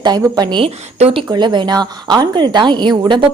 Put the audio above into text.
தயவு பண்ணி தூட்டிக்கொள்ள வேணாம். ஆண்கள் தான் என் உடம்ப.